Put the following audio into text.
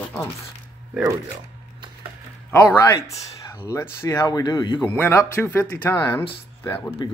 Oomph. There we go. All right, let's see how we do. You can win up to 50 times. That would be